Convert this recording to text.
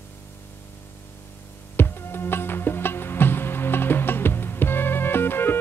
(no speech)